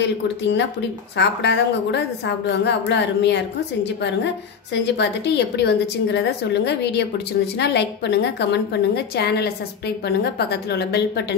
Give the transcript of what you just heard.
கொடுத்தீங்கன்னா சாப்பிடாதவங்க கூட அது சாப்பிடுவாங்க. அவ்வளோ அருமையாக இருக்கும். செஞ்சு பாருங்கள். செஞ்சு பார்த்துட்டு எப்படி வந்துச்சுங்கிறத சொல்லுங்கள். வீடியோ பிடிச்சிருந்துச்சுன்னா லைக் பண்ணுங்கள், கமெண்ட் பண்ணுங்கள், சேனலை சப்ஸ்கிரைப் பண்ணுங்கள், பக்கத்தில் உள்ள பெல் பட்டன்.